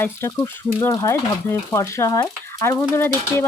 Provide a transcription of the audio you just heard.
রাইসটা খুব সুন্দর হয়, ধবধবে ফর্সা হয়। আর বন্ধুরা দেখতেই।